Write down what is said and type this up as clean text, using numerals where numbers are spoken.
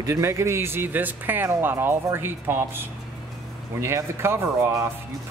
Did make it easy. This panel on all of our heat pumps, when you have the cover off, you